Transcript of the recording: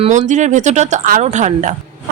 মন্দিরের ভেতরটা তো আরও ঠান্ডা।